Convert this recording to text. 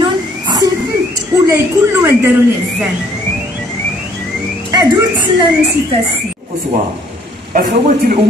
Ssntnt ula i kullu ma darun iɛzzan. Ad ur tsellam s ifassen. قصوى. أخواتي.